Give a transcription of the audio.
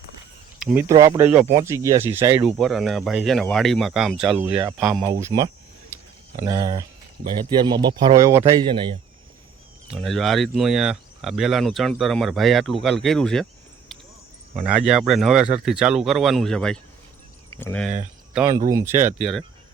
મિત્રો, આપણે જો પહોંચી ગયા છીએ સાઈડ ઉપર અને ભાઈ છે ને વાડીમાં કામ ચાલુ છે આ ફાર્મ હાઉસમાં. અને ભાઈ અત્યારમાં બફારો એવો થાય છે ને અહીંયા. અને જો આ રીતનું અહીંયા આ બેલાનું ચણતર અમારે ભાઈ આટલું કાલ કર્યું છે અને આજે આપણે નવેસરથી ચાલુ કરવાનું છે ભાઈ. અને 3 રૂમ છે અત્યારે.